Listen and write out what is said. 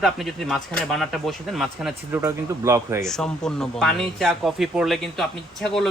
আপনি যদি মাঝখানে বার্নারটা বসিয়ে দেন, মাঝখানের ছিদ্রটাও কিন্তু ব্লক হয়ে গেছে। সম্পূর্ণ বন্ধ। পানি, চা, কফি পড়লে কিন্তু আপনি ইচ্ছা করলেও।